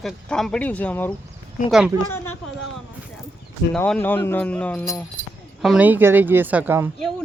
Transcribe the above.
કામ પડ્યું છે અમારું. શું કામ પડ્યું? નાખવા જવાનો છે. No no no no no, हम नहीं करेंगे ऐसा काम. એવું.